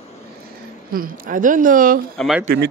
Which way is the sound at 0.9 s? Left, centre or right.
Right.